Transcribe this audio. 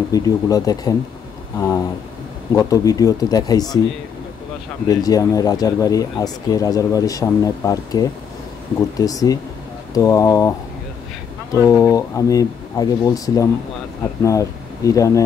ভিডিওগুলো দেখেন। আর গত ভিডিওতে দেখাইছি বেলজিয়ামের রাজার বাড়ি, আজকে রাজার বাড়ির সামনে পার্কে ঘুরতেছি। তো আমি আগে বলছিলাম আপনার ইরানে।